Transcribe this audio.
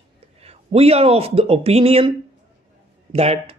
We are of the opinion that